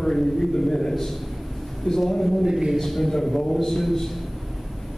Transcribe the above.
And you read the minutes, there's a lot of money being spent on bonuses.